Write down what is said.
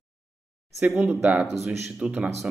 Segundo dados do Instituto Nacional